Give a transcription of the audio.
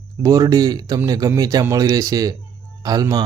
બોરડી તમને ગમે ત્યાં મળી રહેશે હાલમાં.